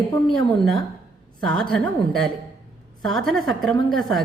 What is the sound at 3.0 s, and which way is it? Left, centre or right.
A woman's voice, centre.